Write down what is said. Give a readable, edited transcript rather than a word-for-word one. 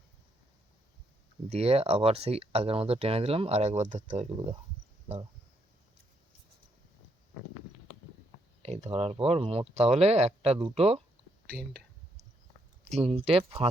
দিয়ে আবার সেই আগের মতো টেনে দিলাম, আর একবার ধরতে হবে পিকুদা, ধরো। এই ধরার পর মোট তাহলে একটা, দুটো, তিনটে, তিনটে।